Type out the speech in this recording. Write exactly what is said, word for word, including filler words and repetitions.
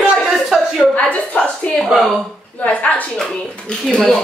I just touched your. I just touched here, bro. Oh. No, it's actually not me.